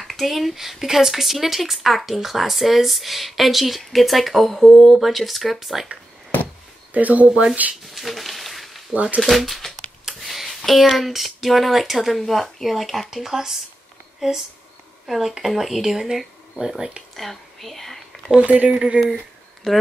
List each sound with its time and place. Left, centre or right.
0.0 s speech: centre
6.9 s speech: right
7.9 s a sound: centre
8.9 s speech: right
9.2 s speech: centre
15.0 s speech: centre
17.1 s a woman's voice: centre
18.4 s speech: right
19.7 s speech: centre